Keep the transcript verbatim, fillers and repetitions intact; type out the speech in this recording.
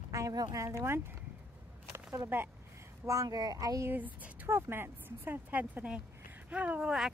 I wrote another one, a little bit longer. I used twelve minutes instead of ten today. I had a little extra.